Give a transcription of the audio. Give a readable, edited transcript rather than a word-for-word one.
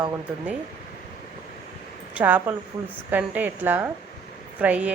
బాగుంటుంది. చేపల పులుసు కంటే ఇట్లా ఫ్రై.